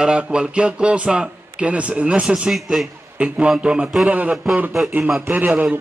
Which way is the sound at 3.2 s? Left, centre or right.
Centre.